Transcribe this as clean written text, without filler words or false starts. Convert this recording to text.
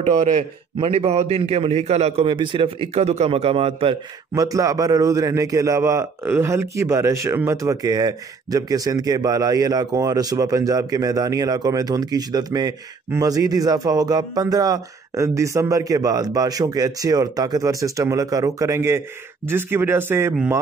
और मंडी बहाउद्दीन के मुल्हिका इलाकों में भी सिर्फ इक्का दुक्का मकामात पर मतला अबर आलूद रहने के अलावा हल्की बारिश मुतवक्के है, जबकि सिंध के बालाई इलाकों और सूबा पंजाब के मैदानी इलाकों में धुंध की शिद्दत में मज़ीद इजाफा होगा। 15 दिसंबर के बाद बारिशों के अच्छे और ताकतवर सिस्टम मुल्क का रुख करेंगे, जिसकी वजह से।